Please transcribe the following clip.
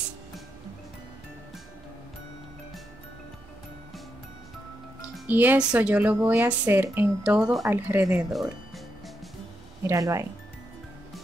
Y eso yo lo voy a hacer en todo alrededor. Míralo ahí.